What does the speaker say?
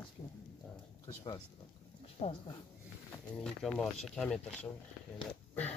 Qish fasli. Qish fasli. Endi imkon boricha kamaytirishim endi.